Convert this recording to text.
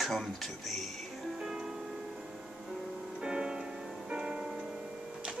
Come to be.